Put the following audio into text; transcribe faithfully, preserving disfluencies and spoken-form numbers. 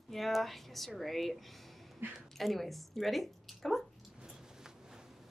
Yeah, I guess you're right. Anyways, you ready? Come on.